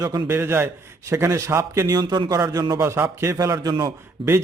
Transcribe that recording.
যখন বেড়ে যায়, সেখানে সাপকে নিয়ন্ত্রণ করার জন্য বা সাপ খেয়ে ফেলার জন্য বেশ।